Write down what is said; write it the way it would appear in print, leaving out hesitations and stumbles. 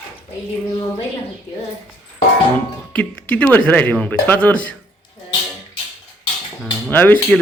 पहिली मी मुंबईला होती हो. मग किती वर्ष राहिली मुंबईत? 5 वर्ष. मग आयुष केलं.